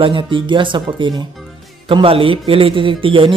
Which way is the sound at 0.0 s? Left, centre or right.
Centre.